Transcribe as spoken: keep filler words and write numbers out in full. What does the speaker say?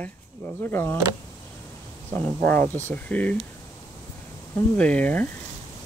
Those are gone. So I'm gonna borrow just a few from there.